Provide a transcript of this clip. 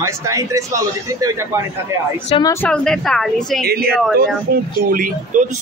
Mas tá entre esse valor de 38 a 40 reais. Deixa eu mostrar os detalhes, gente. Ele é todo com tule, todo.